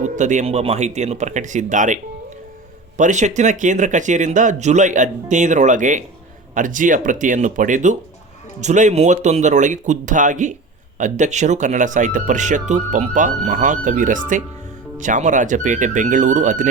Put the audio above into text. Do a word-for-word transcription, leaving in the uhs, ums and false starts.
ಎಂಬ ಮಾಹಿತಿಯನ್ನು ಪ್ರಕಟಿಸಿದ್ದಾರೆ. ಪರಿಷತ್ತಿನ ಕೇಂದ್ರ ಕಚೇರಿಯಿಂದ ಜುಲೈ ಹದಿನೈದರೊಳಗೆ ಅರ್ಜಿಯ ಪ್ರತಿಯನ್ನು ಪಡೆದು ಜುಲೈ ಮೂವತ್ತೊಂದರೊಳಗೆ ಖುದ್ದಾಗಿ ಅಧ್ಯಕ್ಷರು, ಕನ್ನಡ ಸಾಹಿತ್ಯ ಪರಿಷತ್ತು, ಪಂಪ ಮಹಾಕವಿ ರಸ್ತೆ, ಚಾಮರಾಜಪೇಟೆ, ಬೆಂಗಳೂರು ಹದಿನೆಂಟು.